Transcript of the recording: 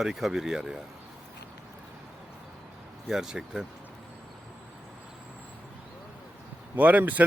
Harika bir yer ya. Gerçekten. Muharrem bir selam.